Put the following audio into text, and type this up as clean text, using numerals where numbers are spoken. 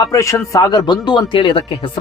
Operation Sagar ಬಂಧು ಅಂತೇಳಿ ಅದಕ್ಕೆ ಹೆಸರು.